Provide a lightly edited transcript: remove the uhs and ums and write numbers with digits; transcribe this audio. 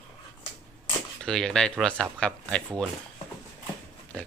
เธออยากได้โทรศัพท์ครับ iPhone แต่